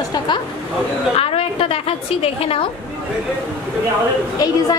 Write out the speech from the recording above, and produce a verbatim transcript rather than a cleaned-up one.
টাকা। আরও একটা দেখাচ্ছি, দেখে নাও এই ডিজাইন।